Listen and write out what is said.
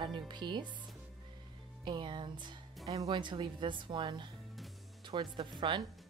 A new piece, and I'm going to leave this one towards the front.